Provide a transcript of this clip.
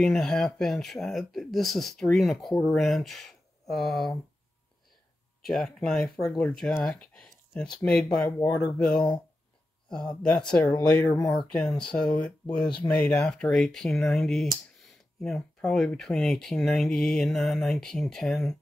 3.5 inch. This is 3 1/4 inch jackknife, regular jack. And it's made by Waterville. That's their later mark-in, so it was made after 1890, you know, probably between 1890 and 1910.